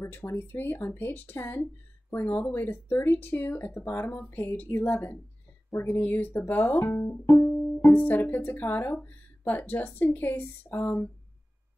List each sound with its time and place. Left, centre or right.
0.0 s speech: left
2.7 s speech: left
5.7 s speech: left
5.9 s speech: left
7.2 s music: left
7.9 s speech: left